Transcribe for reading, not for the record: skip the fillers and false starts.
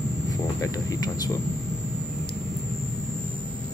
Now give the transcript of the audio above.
for better heat transfer.